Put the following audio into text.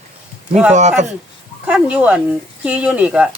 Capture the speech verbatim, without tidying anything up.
มีพอ ขั้นขั้นอยวนขี่อยู่นี่ก็